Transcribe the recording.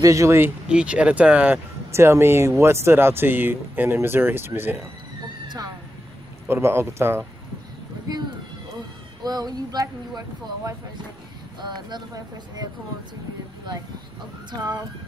Individually, each at a time, tell me what stood out to you in the Missouri History Museum. Uncle Tom. What about Uncle Tom? When you black and you working for a white person, another black person, they'll come over to you and be like, Uncle Tom.